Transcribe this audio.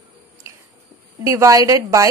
Divided by.